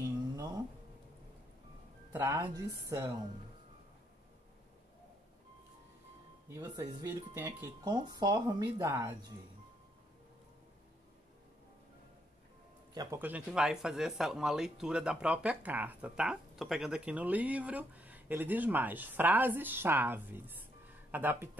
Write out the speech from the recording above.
Tradição. E vocês viram que tem aqui conformidade. Daqui a pouco a gente vai fazer uma leitura da própria carta, tá? Tô pegando aqui no livro. Ele diz mais, frases chaves. Adaptar.